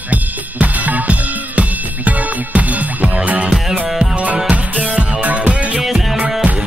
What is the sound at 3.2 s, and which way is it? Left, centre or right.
Music, right.